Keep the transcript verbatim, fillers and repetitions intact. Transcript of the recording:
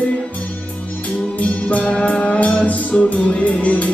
Un vaso nuevo.